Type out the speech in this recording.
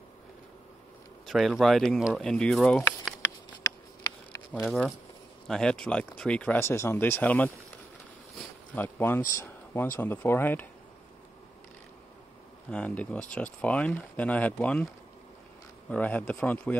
Trail riding or enduro, whatever. I had like 3 crashes on this helmet, like once on the forehead, and it was just fine. Then I had one where I had the front wheel.